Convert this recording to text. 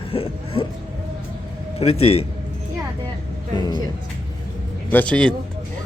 Pretty. Yeah, they're very cute. Let's eat.